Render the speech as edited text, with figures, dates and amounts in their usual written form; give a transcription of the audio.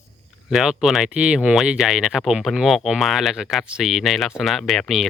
แล้วตัวไหนที่หัวใหญ่ๆนะครับผมเพิ่นงอกออกมาแล้วก็กัดสีในลักษณะแบบนี้